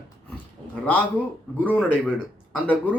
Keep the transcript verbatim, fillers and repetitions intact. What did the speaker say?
ராகு குருவனுடைய வீடு. அந்த குரு.